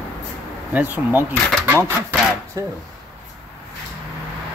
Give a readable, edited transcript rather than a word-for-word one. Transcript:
And it's from Monkey Fab too.